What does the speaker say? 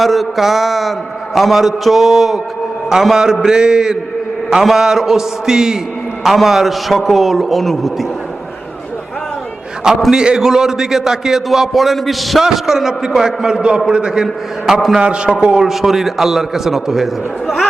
কান, আমার চোখ, আমার ব্রেন, আমার অস্থি, আমার সকল অনুভূতি। আপনি এগুলোর দিকে তাকিয়ে দোয়া পড়েন, বিশ্বাস করেন আপনি কয়েক মাস দোয়া পড়ে দেখেন আপনার সকল শরীর আল্লাহর কাছে নত হয়ে যাবে।